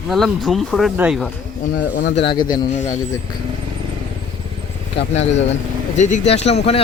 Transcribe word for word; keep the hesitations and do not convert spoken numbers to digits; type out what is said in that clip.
বললাম ধুম ফোরের ড্রাইভার। ওনার ওনাদের আগে দেন, ওনার আগে দেখ। আপনি আগে যাবেন। যেই দিক দিয়ে আসলাম ওখানে।